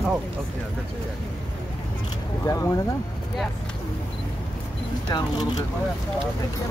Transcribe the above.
Oh, okay, that's okay. Is that one of them? Yes. Just down a little bit.